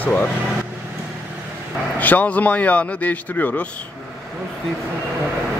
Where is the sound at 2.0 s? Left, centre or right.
Left.